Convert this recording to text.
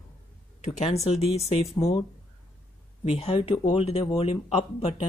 To cancel the safe mode, we have to hold the volume up button.